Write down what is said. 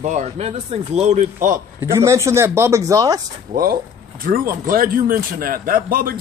Bars. Man, this thing's loaded up. Did you mention that Bub exhaust? Well, Drew, I'm glad you mentioned that. That Bub